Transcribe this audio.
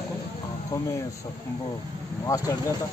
आंखों में सब वो मांस चढ़ गया था।